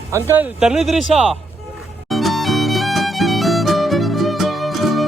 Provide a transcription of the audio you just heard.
Uncle ತನ್ವಿದ್ರಿಶಾ.